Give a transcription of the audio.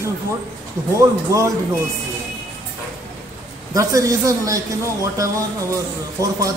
Food, the whole world knows. That's the reason, like, whatever our forefathers.